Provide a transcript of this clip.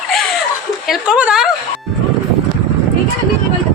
Help করবো দাও।